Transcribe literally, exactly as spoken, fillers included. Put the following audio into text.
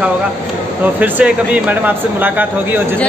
होगा। तो फिर से कभी मैडम आपसे मुलाकात होगी और जितने।